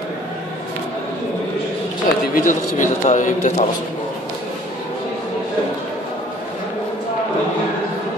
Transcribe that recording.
هادي فيديو دوك يبدا تاع راسك.